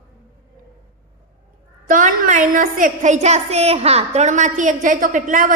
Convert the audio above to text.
3 minus 1 થઈ જશે. હા, 3માંથી 1 જાય તો કેટલા?